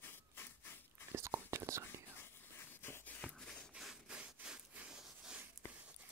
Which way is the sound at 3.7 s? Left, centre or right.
Centre.